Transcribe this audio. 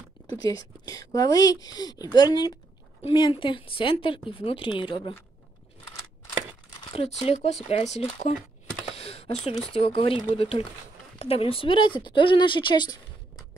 Тут есть угловые, реберные элементы, центр и внутренние ребра. Крутится легко, собирается легко. Особенности его говорить буду только когда будем собирать. Это тоже наша часть.